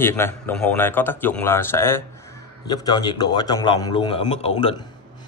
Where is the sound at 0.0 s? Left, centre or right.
Centre.